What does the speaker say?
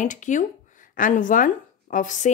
Q and one of same.